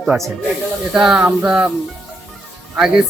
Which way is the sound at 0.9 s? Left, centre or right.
Centre.